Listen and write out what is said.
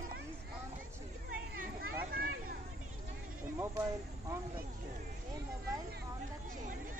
Is on the chair. A mobile on the chair. A mobile on the chair.